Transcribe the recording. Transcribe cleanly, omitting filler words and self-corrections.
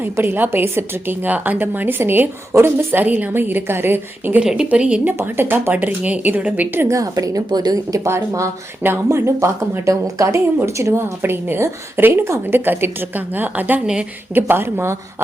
இப்படிலாம் பேசிட்டு இருக்கீங்க? அந்த மனுஷனே உடம்பு சரியில்லாம இருக்காரு, நீங்க ரெண்டு பேரும் என்ன பாட்டை தான் படுறீங்க, இதோட விட்டுருங்க அப்படின்னு போது, இங்க பாருமா, நான் அம்மான்னு பார்க்க மாட்டோம், உன் கதையை முடிச்சிடுவா அப்படின்னு ரேணுகா வந்து கத்திட்டு இருக்காங்க. அதானே, இங்க பாருமா,